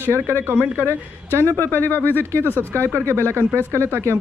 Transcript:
Share करें, comment करें। Channel पर पहली बार विजिट किए तो सब्सक्राइब करके bell icon press करें ताकि हम।